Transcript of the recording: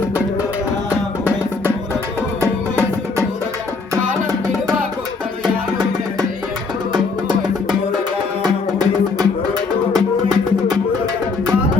కాలం విలువ గొప్పది ఆలోచన చేయరో. వయసు పోరగా, వయసు పోరగా.